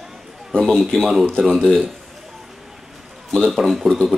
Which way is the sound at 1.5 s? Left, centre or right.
Centre.